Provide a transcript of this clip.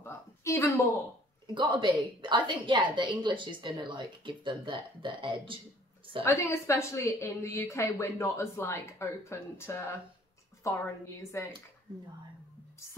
But even more. Gotta be. I think, yeah, the English is gonna like give them the edge. So I think especially in the UK, we're not as like open to foreign music. No.